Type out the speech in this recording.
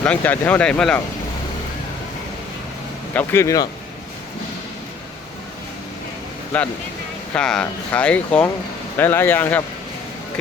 หลังจากที่เขาได้มาแล้ว กลับคืนพี่น้อง ร้านค้าขายของหลายๆอย่างครับ